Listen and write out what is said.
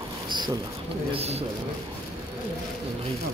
الصلاة والسلام.